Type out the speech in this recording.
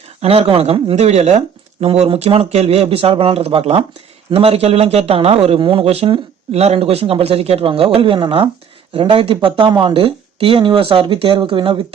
அனைவருக்கும் வணக்கம். இந்த வீடியோவில் நம்ம ஒரு முக்கியமான கேள்வியை எப்படி சால்வ் பண்ணலான்றதை பார்க்கலாம். இந்த மாதிரி கேள்வியெல்லாம் கேட்டாங்கன்னா ஒரு மூணு கொஸ்டின் இல்லை ரெண்டு கொஸ்டின் கம்பல்சரி கேட்டுருவாங்க. கேள்வி என்னன்னா, 2010ஆம் ஆண்டு டிஎன்யூஎஸ்ஆர்பி தேர்வுக்கு விண்ணப்பித்த.